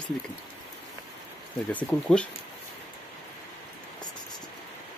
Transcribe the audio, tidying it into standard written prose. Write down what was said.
Lecken. Ega se kulkuš.